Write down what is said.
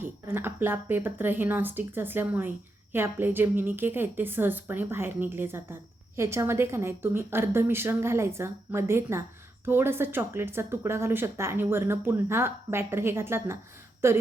कारण आपलं आप्पेपत्र हे नॉनस्टिकचं असल्यामुळे हे आपले जे मिनी केक आहेत ते सहजपणे बाहेर निघले जातात. ह्याच्यामध्ये का नाही तुम्ही अर्ध मिश्रण घालायचं, मध्येच ना थोडंसं चॉकलेटचा तुकडा घालू शकता आणि वरनं पुन्हा बॅटर हे घातलात ना तरी.